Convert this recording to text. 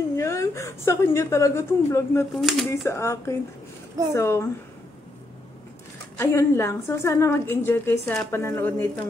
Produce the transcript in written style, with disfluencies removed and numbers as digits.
Yan. Sa kanya talaga tong vlog na to, hindi sa akin. So, ayun lang. So, sana mag-enjoy kayo sa pananood nitong